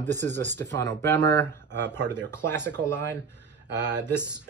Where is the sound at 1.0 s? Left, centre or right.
Centre.